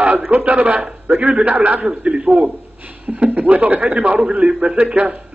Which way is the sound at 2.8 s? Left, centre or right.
Right.